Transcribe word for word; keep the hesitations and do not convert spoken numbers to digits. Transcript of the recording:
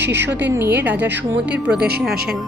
শিষ্যদের নিয়ে রাজা সুমতির প্রদেশে আসেন।